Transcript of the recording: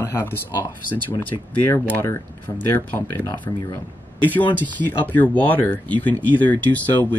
To have this off, since you want to take their water from their pump and not from your own. If you want to heat up your water, you can either do so with